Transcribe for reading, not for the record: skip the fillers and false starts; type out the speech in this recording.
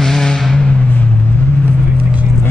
(no speech)